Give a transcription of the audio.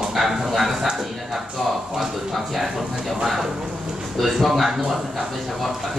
ของการทำงานลักษณะนี้นะครับ ก็ก่อให้เกิดความเสียหายค่อนข้างจะมาก โดยเฉพาะงานนวดนะครับไม่เฉพาะประเทศ